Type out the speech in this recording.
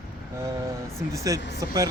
70 сапер.